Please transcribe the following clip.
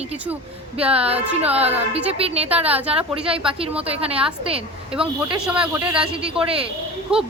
কিছু বিজেপির নেতারা যারা পরিযায়ী পাখির মতো এখানে আসতেন এবং ভোটের সময় ভোটের রাজনীতি করে খুব।